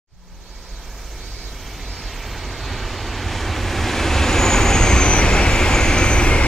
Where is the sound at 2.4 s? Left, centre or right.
Centre.